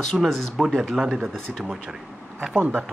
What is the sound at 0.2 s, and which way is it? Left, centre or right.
A man's voice, centre.